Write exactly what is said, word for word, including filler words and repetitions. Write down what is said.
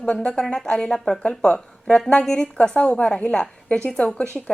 बंद करण्यात आलेला प्रकल्प रत्नागिरीत कसा उभा राहिला याची चौकशी.